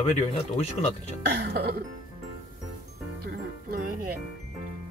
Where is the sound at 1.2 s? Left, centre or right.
Right.